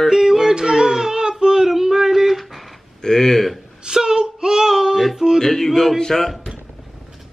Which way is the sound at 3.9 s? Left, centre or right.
Centre.